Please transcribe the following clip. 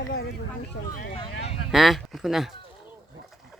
ฮะ พุ้นน่ะ